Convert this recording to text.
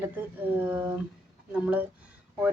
നമ്മൾ.